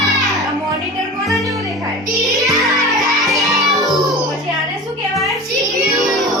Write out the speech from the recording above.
આ મોનિટર કોના જેવું દેખાય? પછી આને શું કહેવાય?